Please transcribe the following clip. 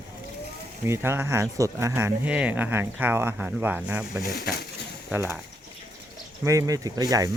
มีทั้งอาหารสดอาหารแห้ง อาหารคาวอาหารหวานนะครับ บรรยากาศตลาด ไม่ถึงกับใหญ่